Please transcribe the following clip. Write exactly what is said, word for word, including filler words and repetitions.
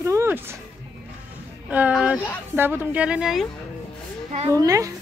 Fruits. दाबू तुम क्या लेने आई हो घूमने?